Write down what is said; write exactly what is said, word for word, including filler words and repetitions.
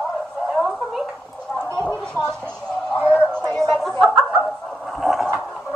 Anyone for me? You gave me the smallest piece. You're, you're Mexican.